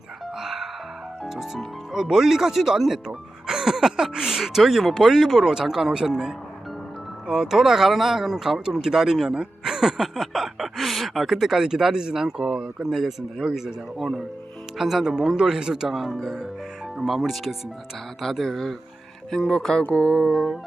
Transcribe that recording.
아, 좋습니다. 멀리 가지도 않네 또. 저기 뭐 볼리보로 잠깐 오셨네. 돌아가나? 그럼 좀 기다리면은. 아, 그때까지 기다리진 않고 끝내겠습니다. 여기서 제가 오늘 한산도 몽돌 해수욕장 마무리 짓겠습니다. 자, 다들 행복하고.